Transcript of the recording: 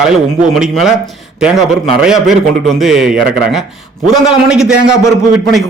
காலையில் 9 மணிக்கு மேலே தேங்காய் பருப்பு நிறையா பேர் கொண்டுட்டு வந்து இறக்குறாங்க. புதன்கிழமை மணிக்கு தேங்காய் பருப்பு விற்பனைக்கு.